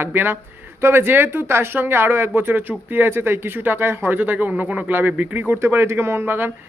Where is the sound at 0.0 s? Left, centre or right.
Right.